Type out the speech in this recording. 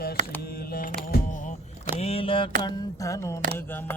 ಶೀಲನು ನೀಲಕಂಠನು ನಿಗಮ.